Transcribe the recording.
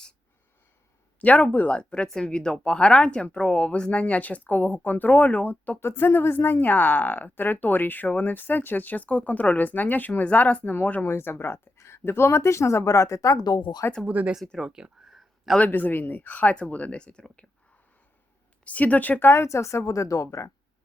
Я робила перед цим відео по гарантіям про визнання часткового контролю. Тобто це не визнання території, що вони все, чи частковий контроль, визнання, що ми зараз не можемо їх забрати. Дипломатично забирати так довго, хай це буде 10 років. Але без війни, хай це буде 10 років. Всі дочекаються, все буде добре.